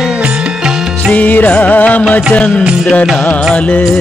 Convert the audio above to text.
ಶ್ರೀರಾಮಚಂದ್ರನಾಲೆ.